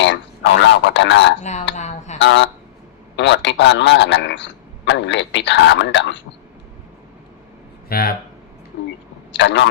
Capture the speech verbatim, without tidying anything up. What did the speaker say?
นเอาลาวพัฒนา ลาวลาวค่ะ อ่างวดที่ผ่านมานั่นมันเลขติดหามันดำ ครับ การยอม